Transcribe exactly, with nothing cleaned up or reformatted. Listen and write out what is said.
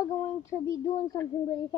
Going to be doing something, but you can't.